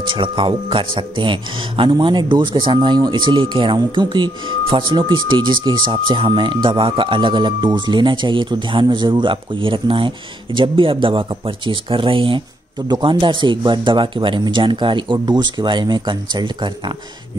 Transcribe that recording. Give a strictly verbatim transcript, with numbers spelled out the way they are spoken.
छिड़काव कर सकते हैं। अनुमानित डोज किसान भाइयों इसलिए कह रहा हूँ क्योंकि फसलों की स्टेजेस के हिसाब से हमें दवा का अलग अलग डोज लेना चाहिए। तो ध्यान में ज़रूर आपको ये रखना है, जब भी आप दवा का परचेज कर रहे हैं तो दुकानदार से एक बार दवा के बारे में जानकारी और डोज के बारे में कंसल्ट करना।